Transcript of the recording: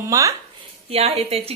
मम्मा, ही आहे त्याची.